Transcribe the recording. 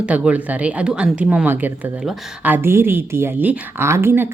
ತಗೊಳ್ತಾರೆ, ಅದು ಅಂತಿಮವಾಗಿರ್ತದಲ್ವ. ಅದೇ ರೀತಿಯಲ್ಲಿ ಆಗಿನ.